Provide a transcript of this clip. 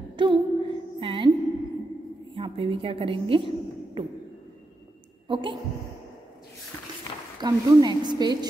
2 and यहाँ पे भी क्या करेंगे 2। Okay, come to next page.